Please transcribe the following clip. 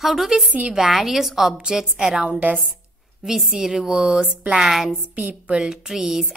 How do we see various objects around us? We see rivers, plants, people, trees.